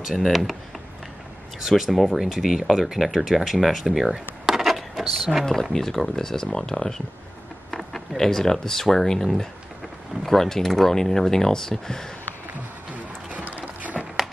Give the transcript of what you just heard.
And then switch them over into the other connector to actually match the mirror. So put like music over this as a montage. And exit out the swearing and grunting and groaning and everything else.